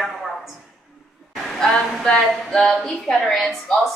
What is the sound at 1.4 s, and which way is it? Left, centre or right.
A woman's voice, centre.